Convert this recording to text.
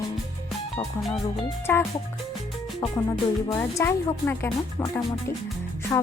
কখনো রোল, যা হোক, কখনো দই বড়া, যাই হোক না কেন, মোটামুটি সব।